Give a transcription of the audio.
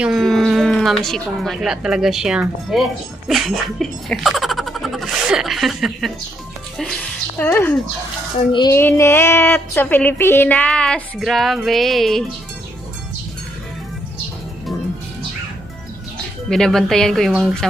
Yung mamshi kong bakla talaga siya. Ang init sa Pilipinas. Grabe. Binabantayan ko yung mga.